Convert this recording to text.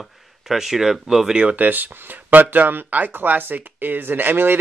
Try to shoot a little video with this. But iClassic is an emulated